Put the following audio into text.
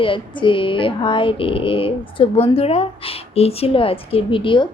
যাচ্ছে, হায় রে। তো বন্ধুরা, এই ছিল আজকের ভিডিও।